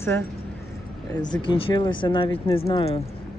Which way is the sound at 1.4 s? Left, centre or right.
Left.